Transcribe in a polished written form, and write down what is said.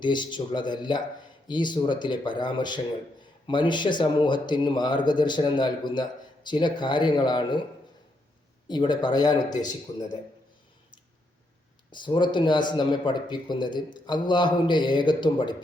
ഉദ്ദേശിച്ചുള്ളതല്ല ഈ സൂറത്തിലെ പരാമർശങ്ങൾ. മനുഷ്യ സമൂഹത്തിന് മാർഗദർശനം നൽകുന്ന ചില കാര്യങ്ങളാണ് ഇവിടെ പറയാൻ ഉദ്ദേശിക്കുന്നത്. സൂറത്തുന്നാസ് നമ്മെ പഠിപ്പിക്കുന്നത് അള്ളാഹുവിന്റെ ഏകത്വം പഠിപ്പിക്കും.